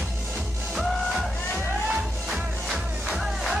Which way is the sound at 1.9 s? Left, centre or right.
Centre.